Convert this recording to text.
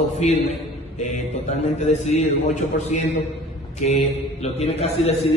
Firme, totalmente decidido, un 8% que lo tiene casi decidido.